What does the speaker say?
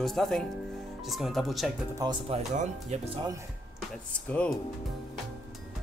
Goes nothing. Just going to double check that the power supply is on. Yep, it's on. Let's go.